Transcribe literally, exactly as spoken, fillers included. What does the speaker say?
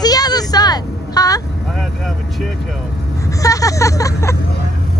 He has a son, huh? I had to have a chick help.